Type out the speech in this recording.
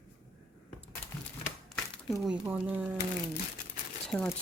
그리고 이거는 제가